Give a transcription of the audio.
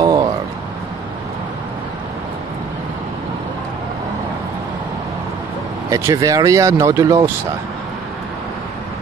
Echeveria nodulosa.